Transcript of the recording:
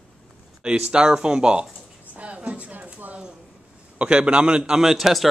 A styrofoam ball. Okay, but I'm gonna test our.